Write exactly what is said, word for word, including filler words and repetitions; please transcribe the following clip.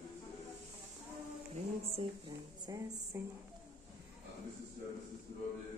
Принци, принцеси.